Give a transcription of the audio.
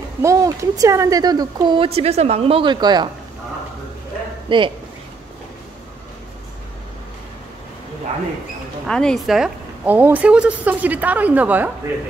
뭐 김치 하는 데도 넣고 집에서 막 먹을 거야. 네. 여기 안에 안에 있어요? 새우젓 숙성실이 따로 있나 봐요? 네.